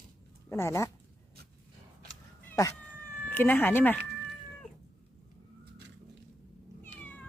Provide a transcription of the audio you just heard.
ไปไหนละ ไป กินอาหารนี่มา